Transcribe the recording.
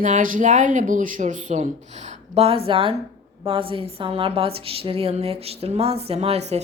Enerjilerle buluşursun. Bazen bazı insanlar bazı kişileri yanına yakıştırmaz ya, maalesef.